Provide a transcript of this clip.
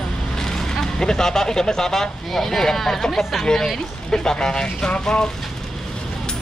你欲三包，一定欲三包。你会用足足的呢，你送人的。三包。